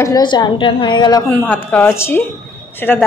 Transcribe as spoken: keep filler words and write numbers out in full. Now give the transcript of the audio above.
আসলো, চান টান হয়ে গেল, এখন ভাত খাওয়াচ্ছি সেটা।